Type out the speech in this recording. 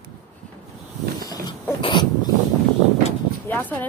Y'all saw that?